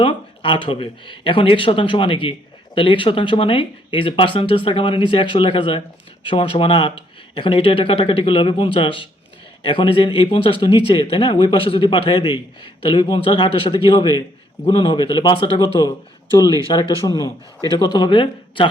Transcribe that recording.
8 হবে। এখন 1% মানে কি? তাহলে 1% মানে এই যে পার্সেন্টেজ থাকা মানে নিচে 100 লেখা যায়, সমান সমান 8। এখন এটা এটা কাটাকাটি করলে হবে 50। এখন এই যে এই 50 তো নিচে, তাই না? ওই পাশে যদি পাঠিয়ে দেই তাহলে ওই 50 8-এর সাথে কি হবে? গুণন হবে। তাহলে 5 আটা কত? 40, আর একটা শূন্য, এটা কত হবে?